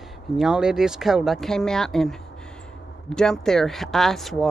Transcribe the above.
And y'all, it is cold. I came out and dumped their ice water.